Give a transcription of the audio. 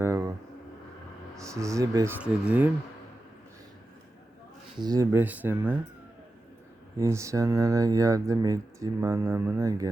Bravo. Sizi beslediğim, sizi besleme, insanlara yardım ettiğim anlamına gelir.